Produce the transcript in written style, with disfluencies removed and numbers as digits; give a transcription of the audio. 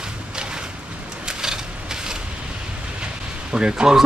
We're going to close